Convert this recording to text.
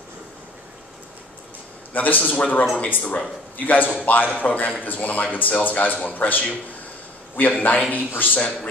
Now this is where the rubber meets the road. You guys will buy the program because one of my good sales guys will impress you. We have 90%